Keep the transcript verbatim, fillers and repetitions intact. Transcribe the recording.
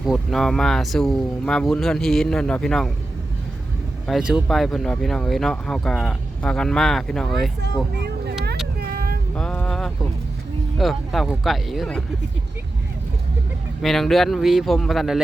พุดเนาะมาสู่มาบุญเฮือนฮีนเพิ่นว่าพี่น้อง ไปสู้ไปเพิ่นว่าพี่น้องเอ้ยเนาะเฮาก็พากันมาพี่น้องเอ้ยโอ้ ป้าผู้ เออตามผู้ไก่อยู่ซั่น แม่นางเดือนหวีผมบ่ทันได้